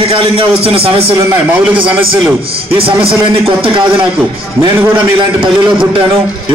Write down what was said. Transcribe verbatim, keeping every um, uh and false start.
దీర్ఘకాలికంగా వస్తున్న సమస్యలు ఉన్నాయి, మౌలిక సమస్యలు. ఈ సమస్యలన్నీ కొత్త కాదు నాకు. నేను కూడా మీలాంటి పల్లెలో పుట్టాను.